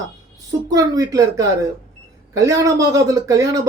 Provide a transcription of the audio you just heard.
சுக்கிரன் வீட்டில் இருக்காரு. கல்யாணமாகாததுக்கு கல்யாண.